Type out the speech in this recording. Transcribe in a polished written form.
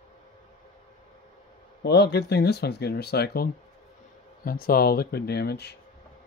Well, good thing this one's getting recycled. That's all liquid damage.